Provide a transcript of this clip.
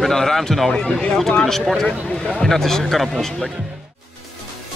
We hebben dan ruimte nodig om goed te kunnen sporten en dat kan op onze plekken.